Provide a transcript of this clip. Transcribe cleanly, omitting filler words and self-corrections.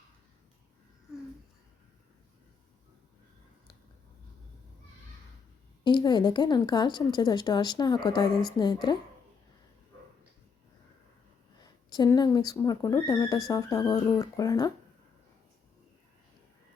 ಈಗ ಇದಕ್ಕೆ ನಾನು 1/4 ಚಮಚದಷ್ಟು ಅರಿಶಿನ ಹಾಕೋತಾ ಇದ್ದೀನಿ ಸ್ನೇಹಿತರೆ. ಚೆನ್ನಾಗಿ ಮಿಕ್ಸ್ ಮಾಡಿಕೊಂಡು ಟೊಮೆಟೊ ಸಾಫ್ಟ್ ಆಗೋವರೆಗೂ ಹುರ್ಕೊಳ್ಳೋಣ.